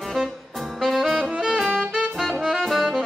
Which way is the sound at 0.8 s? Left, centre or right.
Centre.